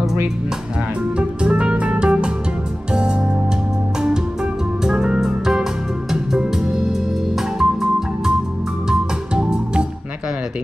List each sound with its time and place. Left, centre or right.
1.1 s music: right
4.8 s music: right